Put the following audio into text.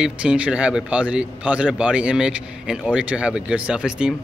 Teens should have a positive body image in order to have a good self-esteem?